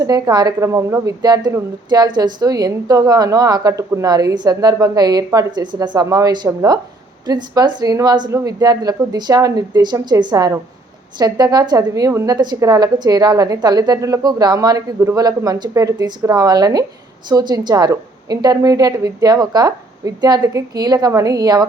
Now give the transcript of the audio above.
Day కార్యక్రమంలో విద్యార్థులు నృత్యాలు చేస్తూ ఎంతగానో ఆకట్టుకున్నారు. ఈ సందర్భంగా ఏర్పాటు చేసిన సమావేశంలో ప్రిన్సిపల్ శ్రీనివాసులు విద్యార్థులకు దిశానిర్దేశం చేశారు. శ్రద్ధగా చదివి ఉన్నత శిఖరాలకు చేరాలని, తల్లిదండ్రులకు, గ్రామానికి, గురువులకు మంచి పేరు తీసుకురావాలని సూచించారు. ఇంటర్మీడియట్ విద్య ఒక విద్యార్థికి కీలకమని, ఈ